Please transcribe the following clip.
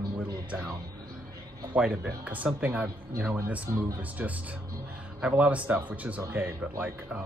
Whittled down quite a bit, because something I've, you know, in this move is just, I have a lot of stuff, which is okay, but like